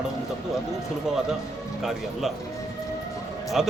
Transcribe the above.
ಮಾಡುವಂಥದ್ದು ಅದು ಸುಲಭವಾದ ಕಾರ್ಯ ಅಲ್ಲ. ಆದರೂ.